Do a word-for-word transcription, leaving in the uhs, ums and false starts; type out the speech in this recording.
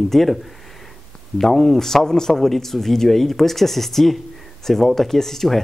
Inteiro, dá um salve nos favoritos o vídeo aí, depois que você assistir, você volta aqui e assiste o resto.